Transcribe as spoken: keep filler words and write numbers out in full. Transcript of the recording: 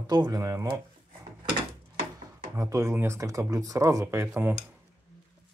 Готовленное, но готовил несколько блюд сразу, поэтому.